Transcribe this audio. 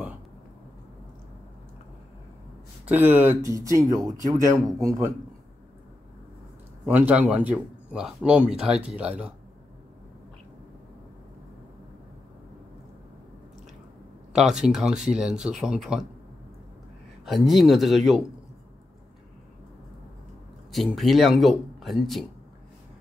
这个底径有9.5公分，原张原旧啊，糯米胎底来的。大清康熙年制双穿，很硬啊，这个肉，紧皮亮肉，很紧。